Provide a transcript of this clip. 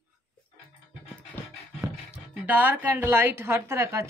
Dark and light हर तरह का।